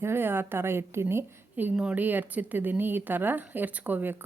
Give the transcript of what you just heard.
ಹೇಳಿ ಆ ಥರ ಇಟ್ಟೀನಿ. ಈಗ ನೋಡಿ, ಎರ್ಚುತ್ತಿದ್ದೀನಿ. ಈ ಥರ ಎರ್ಚ್ಕೋಬೇಕು.